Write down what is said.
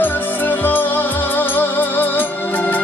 आसमां।